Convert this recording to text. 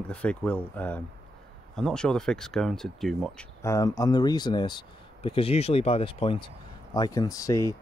The fig will, I'm not sure the fig's going to do much. And the reason is because usually by this point I can see